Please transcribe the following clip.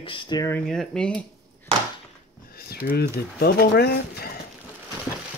Staring at me through the bubble wrap.